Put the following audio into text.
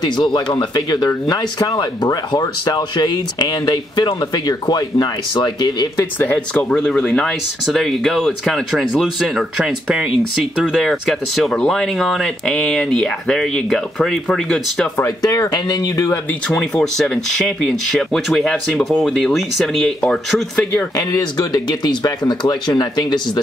These look like on the figure. They're nice, kind of like Bret Hart style shades, and they fit on the figure quite nice. Like, it fits the head sculpt really, really nice. So there you go. It's kind of translucent or transparent. You can see through there. It's got the silver lining on it, and yeah, there you go. Pretty, pretty good stuff right there. And then you do have the 24/7 Championship, which we have seen before with the Elite 78 R-Truth figure, and it is good to get these back in the collection. I think this is the